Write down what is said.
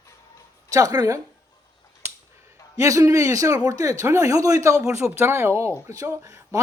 자, 그러면 예수님의 일생을 볼 때 전혀 효도했다고 볼 수 없잖아요. 그렇죠?